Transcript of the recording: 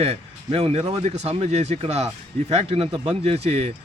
మేము నిరవధిక సమ్మె చేసి ఇక్కడ ఈ ఫ్యాక్టరీని అంతా బంద్ చేసి.